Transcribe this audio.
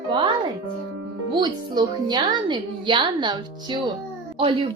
Палець, будь слухняним, я навчу. Олів.